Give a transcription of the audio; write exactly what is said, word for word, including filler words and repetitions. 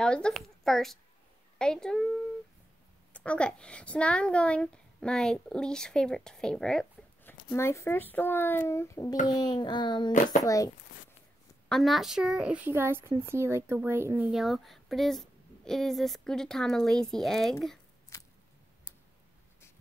That was the first item. Okay, so now I'm going my least favorite to favorite. My first one being um this, like, I'm not sure if you guys can see like the white and the yellow, but it is, it is this Gudetama Lazy Egg.